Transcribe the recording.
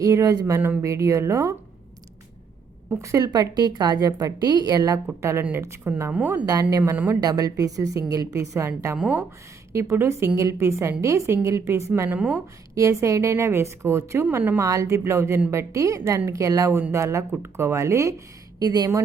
ఈరోజు మనం వీడియోలో ఉక్సులు పట్టి కాజా పట్టి ఎలా కుట్టాలో నేర్చుకుందాము. దాన్నే మనము డబల్ పీసు సింగిల్ పీసు అంటాము. ఇప్పుడు సింగిల్ పీస్ అండి. సింగిల్ పీస్ మనము ఏ సైడ్ అయినా వేసుకోవచ్చు. మనం ఆల్ది బ్లౌజ్ని బట్టి దానికి ఎలా ఉందో అలా కుట్టుకోవాలి. ఇదేమో.